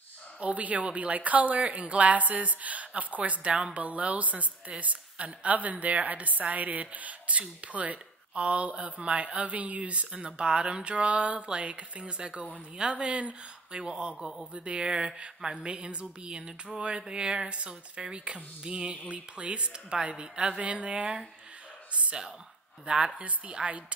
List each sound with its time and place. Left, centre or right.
0.4 s speech: right
20.6 s speech: right
22.8 s speech: right